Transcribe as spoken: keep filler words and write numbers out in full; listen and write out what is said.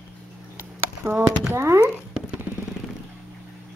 Hold on.